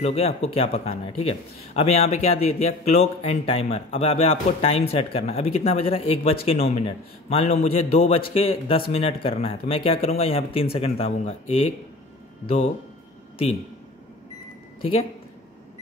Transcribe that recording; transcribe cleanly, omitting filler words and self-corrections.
लोगे आपको क्या पकाना है, ठीक है। अब यहाँ पे क्या दे दिया, clock and timer. अब आपको टाइम सेट करना है। अभी कितना बज रहा है, 1:09। मान लो मुझे 2:10 करना है, तो मैं क्या करूँगा, यहाँ पे 3 सेकंड दाबूंगा, 1 2 3, ठीक है।